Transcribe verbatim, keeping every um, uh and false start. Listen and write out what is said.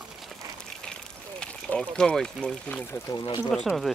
O, to jest może na Zobaczymy.